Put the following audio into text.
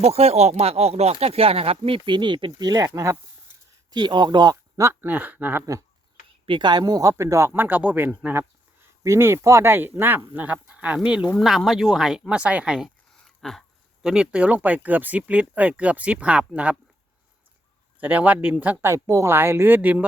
บ่เคยออกหมากออกดอกจักเทื่อนะครับ มีปีนี้เป็นปีแรกนะครับ ที่ออกดอกเนาะเนี่ยนะครับเนี่ย ปีกายหมู่เขาเป็นดอกมันก็บ่เป็นนะครับ ปีนี้พ่อได้น้ำนะครับมีหลุมน้ำมาอยู่ให้มาใส่ให้ ตัวนี้เติมลงไปเกือบ10 ลิตรเอ้ยเกือบ10 หาบนะครับ แสดงว่าดินทั้งใต้โป่งหลายหรือดิน